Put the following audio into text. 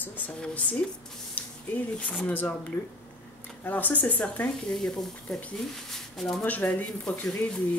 Ça va aussi. Et les petits dinosaures bleus. Alors ça, c'est certain qu'il n'y a pas beaucoup de papier. Alors moi, je vais aller me procurer des